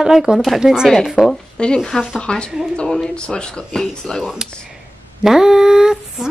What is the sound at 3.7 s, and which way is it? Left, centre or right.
Speech, centre.